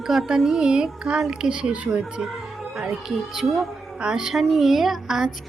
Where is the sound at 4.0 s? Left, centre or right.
Centre.